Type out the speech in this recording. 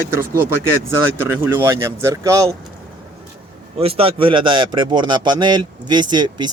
Електросклопакет з електрорегулюванням дзеркал. Ось так виглядає приборна панель. 250.